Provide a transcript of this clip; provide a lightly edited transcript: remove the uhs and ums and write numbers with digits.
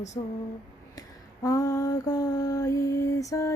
아가.